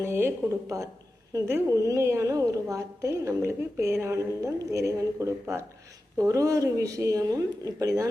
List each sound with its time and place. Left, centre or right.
0.0 s a woman's voice: right
1.5 s a woman's voice: right